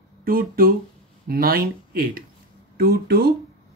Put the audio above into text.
2298, 22.